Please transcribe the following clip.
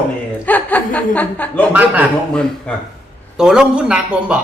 นี่ลงทุนไป60,000อ่ะ ตัวลงทุนหนักผมบอก